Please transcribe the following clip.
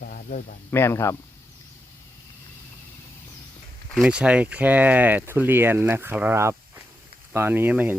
สะอาดเลยบัด แม่นครับ ไม่ใช่แค่ทุเรียนนะครับ ตอนนี้มาเห็น